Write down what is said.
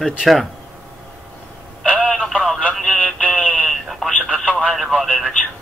اچھا۔ ایہہ ایہنوں پرابلم جے تے کچھ دسو ہاں ایہدے بارے وچ۔